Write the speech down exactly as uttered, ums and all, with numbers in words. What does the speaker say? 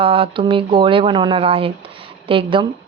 तुम्ही गोळे बनवणार आहेत ते एकदम.